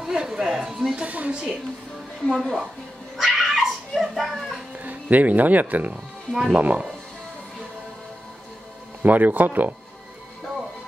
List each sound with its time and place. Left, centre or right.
0.0 s a sound: centre
0.9 s a woman's voice: right
2.2 s a woman's voice: centre
3.2 s cat: centre
4.7 s speech: right
9.0 s speech: right